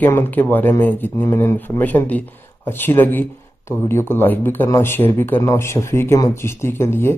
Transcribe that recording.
अहमद के बारे में जितनी मैंने इन्फॉर्मेशन दी अच्छी लगी तो वीडियो को लाइक भी करना, शेयर भी करना और शफ़ीक अहमद चिश्ती के लिए।